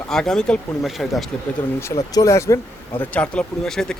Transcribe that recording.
আগামীকাল পূর্ণিমার শাড়িতে আসলে পেয়ে যাবেন ইনশাল্লাহ। চলে আসবেন আমাদের চারতলা পূর্ণিমার শাড়িতে।